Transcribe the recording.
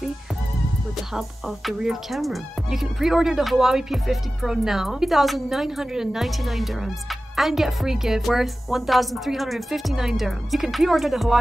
With the help of the rear camera. You can pre-order the Huawei P50 Pro now, 3,999 dirhams, and get free gift worth 1,359 dirhams. You can pre-order the Huawei